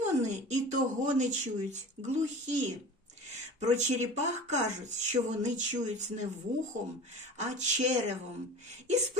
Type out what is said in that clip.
Вони і того не чують, глухі. Про черепах кажуть, що вони чують не вухом, а черевом. І